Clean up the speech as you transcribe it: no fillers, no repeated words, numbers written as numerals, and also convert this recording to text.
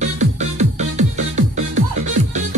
(no speech)